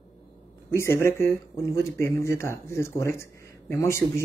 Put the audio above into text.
Oui, c'est vrai que au niveau du permis, vous êtes correct. Mais moi, je suis obligée.